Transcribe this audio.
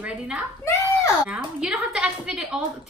Ready now? No! Now? You don't have to activate it all.